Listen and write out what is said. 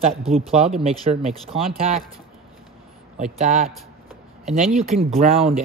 That blue plug and make sure it makes contact like that. And then you can ground